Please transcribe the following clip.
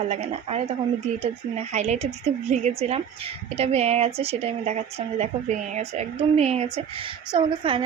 লাগে না। আরে তখন আমি গ্লিটার মানে হাইলাইটার দিতে ভুলে গেছিলাম, এটা ভেঙে গেছে, সেটা আমি দেখাচ্ছিলাম যে দেখো ভেঙে গেছে, একদম ভেঙে গেছে। সো আমাকে ফাইনাল।